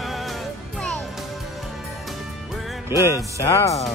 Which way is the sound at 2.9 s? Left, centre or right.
Left.